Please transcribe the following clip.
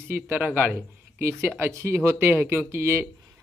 इसी तरह गाड़े कि इससे अच्छी होते हैं, क्योंकि ये।